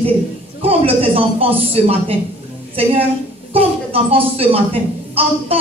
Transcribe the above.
Comble tes enfants ce matin. Seigneur, comble tes enfants ce matin. Entends.